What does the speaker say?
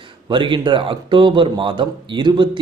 வருகின்ற அக்டோபர் மாதம் 20.